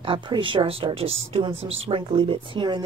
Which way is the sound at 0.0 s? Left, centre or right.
Centre.